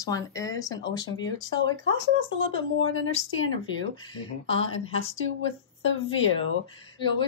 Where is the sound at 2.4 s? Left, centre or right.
Left.